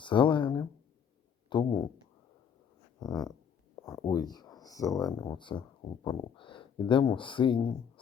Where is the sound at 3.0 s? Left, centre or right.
Centre.